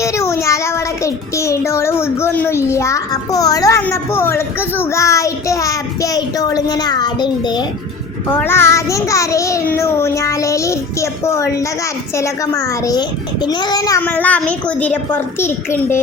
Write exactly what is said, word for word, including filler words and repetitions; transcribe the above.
ഒരു ഊഞ്ഞാല അവിടെ കിട്ടിയിട്ടുണ്ട്. ഓള് വിഗൊന്നുമില്ല. അപ്പൊ ഓള് വന്നപ്പോ ഓൾക്ക് സുഖമായിട്ട് ഹാപ്പി ആയിട്ട് ഓളിങ്ങനെ ആടുണ്ട്. ഓളാദ്യം കരയായിരുന്നു. ഊഞ്ഞാലയിൽ ഇരുത്തിയപ്പോ ഓളുടെ കരച്ചിലൊക്കെ മാറി. പിന്നെ ഇത് നമ്മളുടെ അമ്മ കുതിരപ്പുറത്തിരിക്കുന്നുണ്ട്.